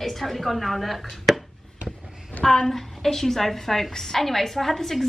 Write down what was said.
It's totally gone now, look. Issues over, folks. Anyway, so I had this